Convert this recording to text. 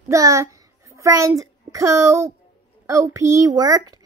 The Friends Co-op worked.